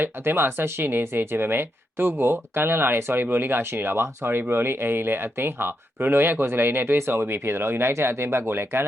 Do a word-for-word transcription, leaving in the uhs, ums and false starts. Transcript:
အသင်းမှာဆက်ရှိနေစေချင်ပေမဲ့သူ့ကိုကမ်းလှမ်းလာတဲ့ Saudi Pro League ကရှိနေတာပါ။ Saudi Pro League အေးလေအသင်းဟာ Bruno ရဲ့ကိုယ်စားလှယ်နဲ့တွေ့ဆုံပြီးဖြစ်သလို United အသင်းဘက်ကိုလည်းကမ်း